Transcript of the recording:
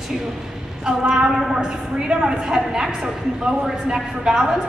To allow your horse freedom of its head and neck so it can lower its neck for balance.